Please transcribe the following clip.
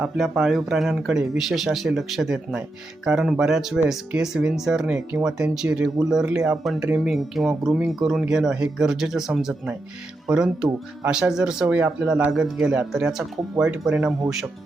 आपल्या पाळीव प्राण्यांकडे विशेष असे लक्ष देत नाही, कारण बऱ्याच वेळेस केस विंचरणे किंवा त्यांची रेग्युलरली आपण ट्रिमिंग किंवा ग्रूमिंग करून घेणं हे गरजेचं समजत नाही. परंतु अशा जर सवयी आपल्याला लागत गेल्या तर याचा खूप वाईट परिणाम होऊ शकतो.